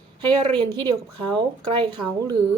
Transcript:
ให้เรียนที่เดียวกับเขาใกล้เขาหรือ